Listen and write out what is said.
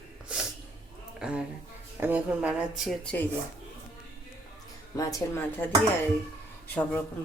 আর আমি এখন বানাচ্ছি হচ্ছে এই যে মাছের মাথা দিয়ে আর এই সব রকম।